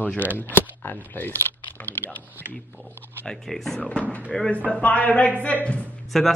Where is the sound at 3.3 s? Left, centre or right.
Centre.